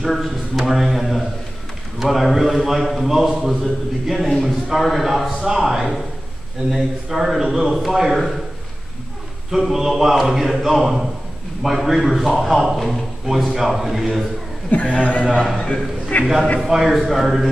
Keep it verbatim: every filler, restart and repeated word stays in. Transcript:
Church this morning, and the, what I really liked the most was at the beginning, we started outside, and they started a little fire. Took them a little while to get it going. Mike Reavers all helped them, Boy Scout that he is. And uh, we got the fire started.